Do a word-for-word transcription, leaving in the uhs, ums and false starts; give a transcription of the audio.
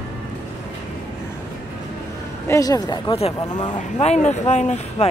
Eens even kijken, wat hebben we allemaal? Weinig, weinig, weinig.